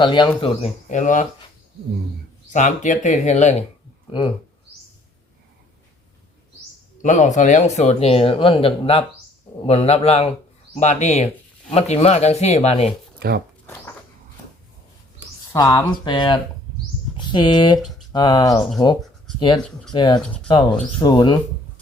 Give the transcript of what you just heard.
เลียงสุดนี่เห็นว่า อืม 37ที่เห็นเลยนี่ มันออกเสลียงสูตรนี่ มันจะดับบนดับล่างบาดนี้มันติมาจังซี่บาดนี้ ครับ 3 8 4 5 6 7 8 9 0